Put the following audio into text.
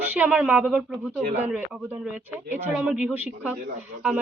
অবশ্যই আমার মা বাবার প্রভূত অবদান রয়েছে। এছাড়া আমার গৃহশিক্ষক, আমার।